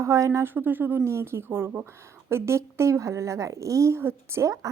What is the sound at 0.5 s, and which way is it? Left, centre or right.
Speech, right.